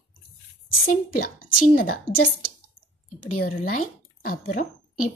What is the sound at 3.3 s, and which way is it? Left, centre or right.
Speech, left.